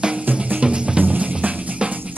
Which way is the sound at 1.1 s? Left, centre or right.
Right.